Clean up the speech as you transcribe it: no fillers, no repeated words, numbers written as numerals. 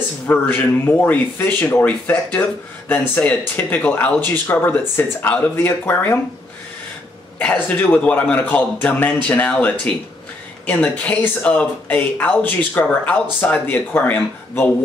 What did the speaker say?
Version more efficient or effective than, say, a typical algae scrubber that sits out of the aquarium? It has to do with what I'm going to call dimensionality. In the case of a algae scrubber outside the aquarium, the